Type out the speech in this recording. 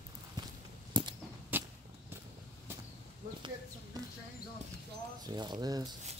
Let's get some new chains on some saws. See all this?